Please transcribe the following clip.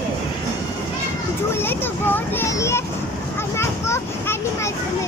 झूले तो बहुत ले लिए, अब मैं आपको एनिमल्स।